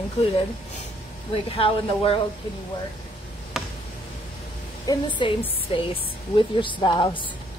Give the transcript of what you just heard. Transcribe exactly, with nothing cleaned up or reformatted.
Included. Like, how in the world can you work in the same space with your spouse?